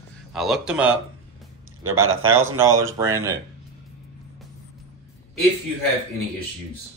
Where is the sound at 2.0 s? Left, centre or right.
Right.